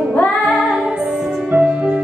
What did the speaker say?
West.